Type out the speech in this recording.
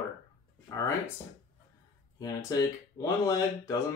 All right, you're gonna take one leg, doesn't